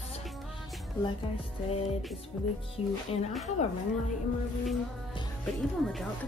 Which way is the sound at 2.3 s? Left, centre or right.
Centre.